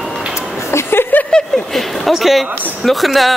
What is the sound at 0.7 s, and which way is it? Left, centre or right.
Speech, left.